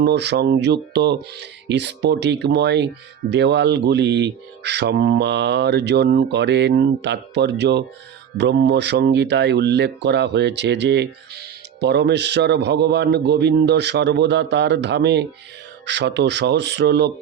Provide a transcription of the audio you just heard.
সংযুক্ত স্ফটিকময় দেওয়ালগুলি সম্মার্জন করেন। তাৎপর্য: ব্রহ্মসংহিতায় উল্লেখ করা হয়েছে যে পরমেশ্বর ভগবান গোবিন্দ সর্বদা তার ধামে শত সহস্র লক্ষ।